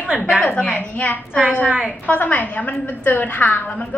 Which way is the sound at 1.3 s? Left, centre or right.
Centre.